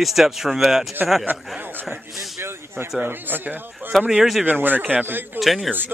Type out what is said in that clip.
Steps from that. Yeah. But okay. So how many years have you been winter camping? 10 years.